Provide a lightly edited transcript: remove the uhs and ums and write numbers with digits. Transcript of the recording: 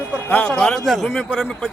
હા, ભારતની ભૂમિ પર અમે.